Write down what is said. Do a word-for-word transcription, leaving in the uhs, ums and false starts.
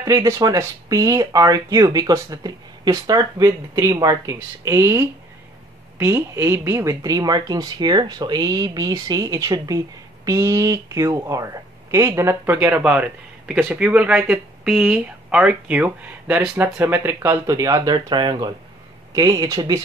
Read this one as P R Q because the three, you start with the three markings A, P, A, B with three markings here. So A, B, C, it should be P Q R. Okay, do not forget about it, because if you will write it P R Q, that is not symmetrical to the other triangle. Okay, it should be